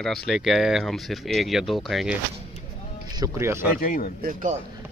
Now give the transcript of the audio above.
रस लेके आए हैं, हम सिर्फ एक या दो खाएंगे। शुक्रिया सर।